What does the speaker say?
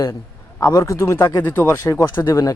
আবার কি তুমি তাকে দ্বিতীয়বার সেই কষ্ট দেবে না?